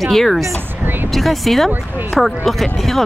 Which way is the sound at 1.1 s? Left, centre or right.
Centre.